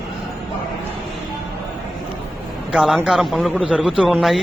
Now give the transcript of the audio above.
ఇంకా అలంకారం పనులు కూడా జరుగుతూ ఉన్నాయి.